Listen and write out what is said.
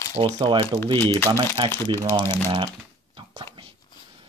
Or so I believe. I might actually be wrong on that. Don't quote me.